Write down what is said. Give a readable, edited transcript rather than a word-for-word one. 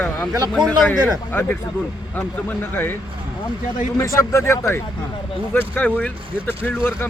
त्याला फोन लावून दे ना. अध्यक्ष दोन, आमचं म्हणणं काय आहे, तुम्ही शब्द देताय, उगाच काय होईल हे तर फील्डवर काम.